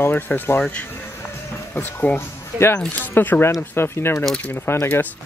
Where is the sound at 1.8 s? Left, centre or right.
Left.